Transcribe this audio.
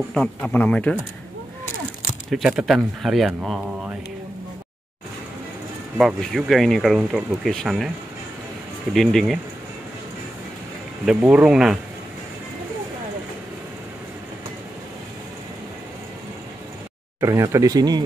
Booknote apa nama itu? Itu catatan harian. Oh. Bagus juga ini kalau untuk lukisan ya. Ke dinding ya. Ada burung nah. Ternyata di sini